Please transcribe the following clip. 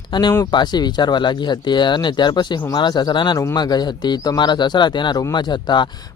અને હું પાછી વિચારવા લાગી હતી. અને ત્યાર પછી હું મારા સસરાના રૂમમાં ગઈ હતી, તો મારા સસરા તેના રૂમમાં જ હતા.